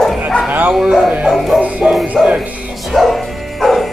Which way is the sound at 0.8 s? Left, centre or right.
Centre.